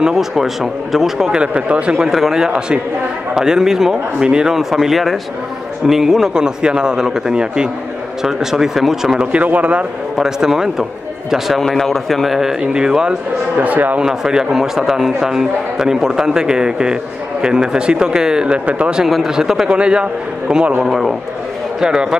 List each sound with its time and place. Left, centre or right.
0.0 s a man's voice: centre
1.4 s a man's voice: right
2.0 s a man's voice: centre
9.2 s a man's voice: right
10.1 s a man's voice: centre
13.6 s speech: right
14.0 s a man's voice: centre
19.0 s a man's voice: centre
19.7 s a man's voice: right
20.8 s a man's voice: centre